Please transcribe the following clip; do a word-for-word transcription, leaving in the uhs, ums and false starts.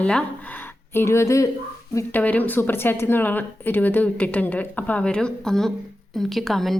ഇരുപത് വിട്ടവരും സൂപ്പർ ചാറ്റിൽ നിന്നുള്ള ഇരുപത് വിട്ടിട്ടുണ്ട്. അപ്പോൾ അവരും ഒന്ന് എനിക്ക് കമൻറ്റ്.